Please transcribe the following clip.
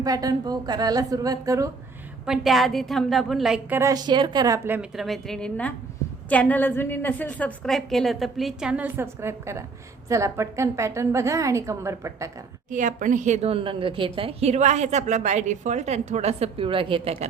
Pattern पाहू, करायला सुरुवात करू. पण त्याआधी थंब दाबून लाईक करा, शेअर करा आपल्या मित्रमैत्रिणींना. चॅनल अजूनही नसेल सबस्क्राईब केलं तर please channel subscribe करा. चला पटकन पॅटर्न बघा आणि कंबरपट्टा करा. की आपण हे दोन रंग घेत आहे. हिरवा आहेच आपला बाय डिफॉल्ट आणि थोडासा पिवळा घेत आहे. कारण.